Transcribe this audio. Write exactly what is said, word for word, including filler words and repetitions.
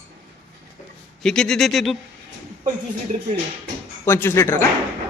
ही किती देते दूध? पंचवीस लिटर पिळी. पंचवीस लिटर का?